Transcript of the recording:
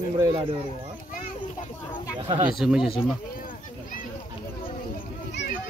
Ya, zoom aja, zoom.